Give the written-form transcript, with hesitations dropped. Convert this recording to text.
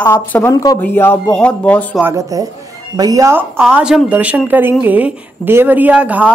आप सबन को भैया बहुत बहुत स्वागत है। भैया आज हम दर्शन करेंगे देवरिया घाट।